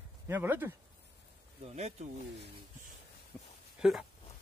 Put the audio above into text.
Mira, Boletus. Donetus.